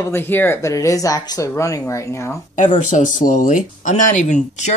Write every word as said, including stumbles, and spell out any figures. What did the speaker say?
Able to hear it, but it is actually running right now. Ever so slowly. I'm not even sure.